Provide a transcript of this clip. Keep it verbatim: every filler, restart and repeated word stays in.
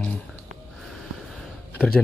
Terjadi.